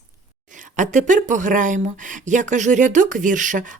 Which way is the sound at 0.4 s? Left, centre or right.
Right.